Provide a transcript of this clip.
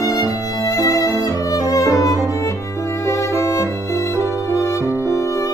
(no speech)